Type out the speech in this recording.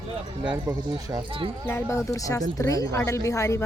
Lal Bahadur Shastri. Lal Bahadur Shastri, Atal Bihari.